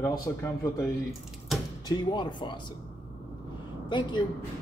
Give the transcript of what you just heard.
It also comes with a T water faucet. Thank you.